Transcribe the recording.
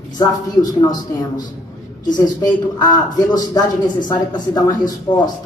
Desafios que nós temos diz respeito à velocidade necessária para se dar uma resposta.